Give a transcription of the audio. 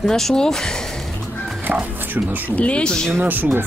Наш улов. Что наш улов? Лещ. Это не наш улов.